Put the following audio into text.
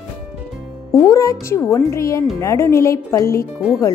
ஊராட்சி ஒன்றிய நடுநிலைப்பள்ளி கூகலூர்.